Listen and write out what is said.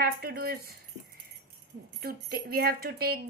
Have to do is we have to take